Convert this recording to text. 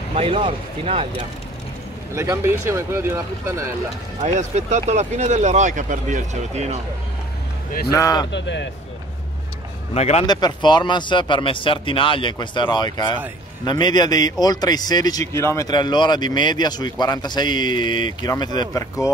My Lord, Tinaglia. Le gambe lisce come quelle di una puttanella. Hai aspettato la fine dell'eroica per dircelo, Tino. Una grande performance per Messer Tinaglia in questa eroica, eh. Una media di oltre i 16 km all'ora di media sui 46 km del percorso.